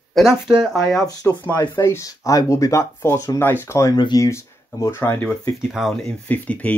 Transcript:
And after I have stuffed my face, I will be back for some nice coin reviews, and we'll try and do a £50 in 50p.